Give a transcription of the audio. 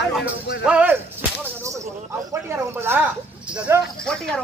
போட்டிக்கார ஒன்பதா? போட்டிக்கார.